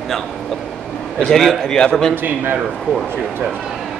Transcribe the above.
No. Okay. Have you ever been? Routine matter of course, you attest.